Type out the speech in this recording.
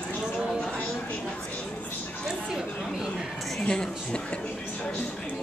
Oh, I like the Let's see what Mommy has.